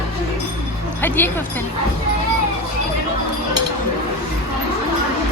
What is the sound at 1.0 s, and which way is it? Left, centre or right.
Speech, centre.